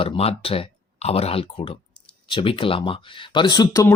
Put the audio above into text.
மாற்ற அவரால் கூடும். ஜெபிக்கலாமா? பரிசுத்தம்.